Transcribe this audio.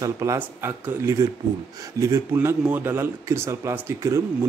Palace ak Liverpool. Liverpool nag moo dalal Crystal Palace ci këram mu.